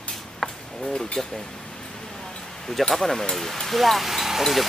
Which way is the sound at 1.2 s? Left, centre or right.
Centre.